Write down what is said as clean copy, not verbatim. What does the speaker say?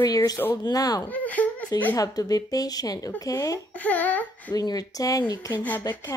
Years old now. So you have to be patient, okay? When you're 10, you can have a cat.